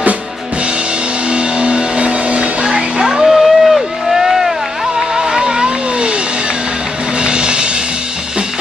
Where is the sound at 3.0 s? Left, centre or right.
Centre.